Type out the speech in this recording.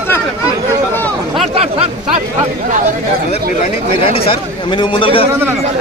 మీరు రండి సార్, మీరు ముందరగా.